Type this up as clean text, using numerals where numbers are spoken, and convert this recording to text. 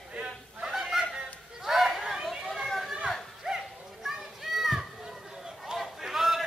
Devam.